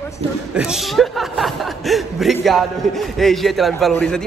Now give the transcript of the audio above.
Obrigado. Ei, gente, ela me valoriza demais.